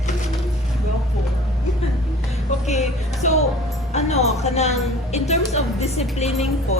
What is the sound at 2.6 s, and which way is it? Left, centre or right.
A woman's voice, left.